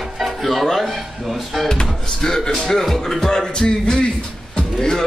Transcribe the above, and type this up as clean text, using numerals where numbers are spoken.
You all right? Doing straight. That's good, that's good. Welcome to Grimy TV. You know